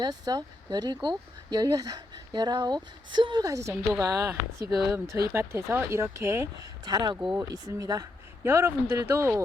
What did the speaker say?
16, 17, 18, 19, 20가지 정도가 지금 저희 밭에서 이렇게 자라고 있습니다. 여러분들도.